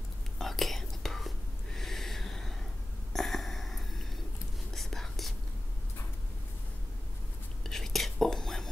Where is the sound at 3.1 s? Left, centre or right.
Centre.